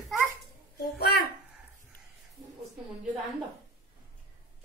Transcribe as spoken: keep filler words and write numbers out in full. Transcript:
ऊपर. उसकी मुंडी तो.